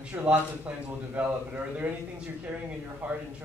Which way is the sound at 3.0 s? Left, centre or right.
Right.